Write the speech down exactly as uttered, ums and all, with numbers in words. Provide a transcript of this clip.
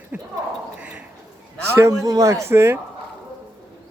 Shampoo মাখছে।